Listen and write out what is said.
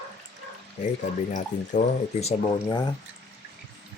Okay, tabi natin to. Ito yung sabaw niya.